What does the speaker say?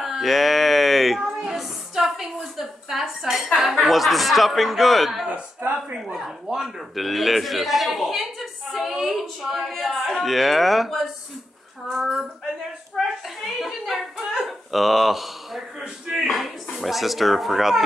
Yay. The stuffing was the best I ever Was the stuffing good? The stuffing was wonderful. Delicious. The hint of sage in that stuffing was superb. And there's fresh sage in there too. Ugh. Hey, Christine. My sister forgot.